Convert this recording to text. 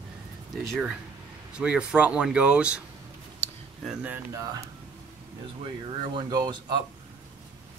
There's where your front one goes, and then here's where your rear one goes up.